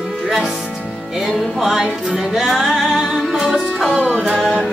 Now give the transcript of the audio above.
Dressed in white linen, most cold.